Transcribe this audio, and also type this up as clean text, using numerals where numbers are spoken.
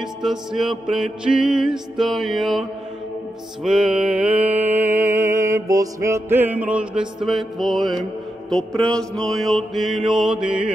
Пречистая, во святем Рождестве Твоем, то празднуют и людие.